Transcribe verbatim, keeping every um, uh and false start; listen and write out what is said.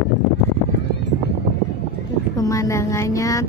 Pemandangannya.